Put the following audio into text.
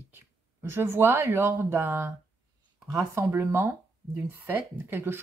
Je vois lors d'un rassemblement, d'une fête, quelque chose.